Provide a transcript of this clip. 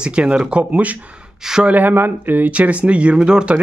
Kenarı kopmuş. Şöyle hemen içerisinde 24 adet.